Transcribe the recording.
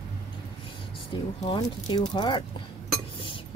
Still hot, still hot.